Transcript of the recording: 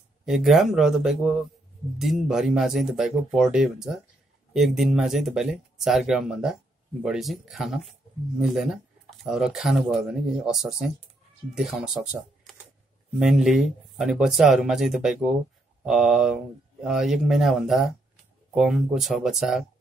1 ग्राम र तपाईँको दिनभरिमा चाहिँ तपाईँको पर डे भन्छ, एक दिनमा चाहिँ तपाईँले 4 ग्रामभन्दा बढी चाहिँ खान मिल्दैन र खानुभयो भने केही असर चाहिँ देखाउन सक्छ मेनली। अनि बच्चाहरूमा चाहिँ तपाईँको 1 महिनाभन्दा कमको छ बच्चा।